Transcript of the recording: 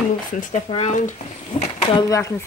Move some stuff around. So I'll be back in.